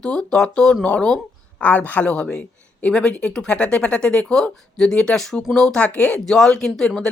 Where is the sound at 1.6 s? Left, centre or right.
Left.